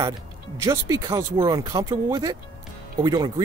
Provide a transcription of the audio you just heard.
Just because we're uncomfortable with it or we don't agree.